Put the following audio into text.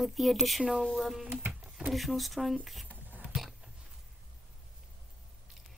With the additional strength.